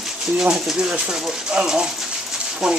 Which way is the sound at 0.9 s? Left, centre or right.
Centre.